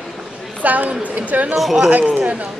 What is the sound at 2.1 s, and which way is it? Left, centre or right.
Speech, right.